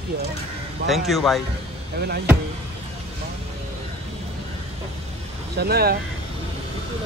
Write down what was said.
Thank you, bye. Have a nice day. Shanaya.